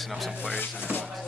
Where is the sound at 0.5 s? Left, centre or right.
Left.